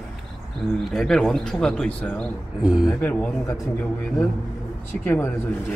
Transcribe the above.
그 레벨 1, 2가 또 있어요. 그래서 레벨 1 같은 경우에는 쉽게 말해서 이제.